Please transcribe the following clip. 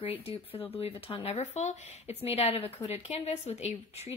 Great dupe for the Louis Vuitton Neverfull. It's made out of a coated canvas with a treated